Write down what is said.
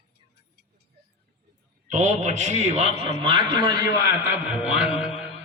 તો પછી એવા પરમાત્મા જેવા હતા ભગવાન.